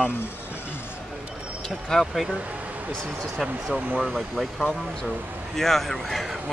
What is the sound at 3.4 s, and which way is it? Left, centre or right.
Speech, centre.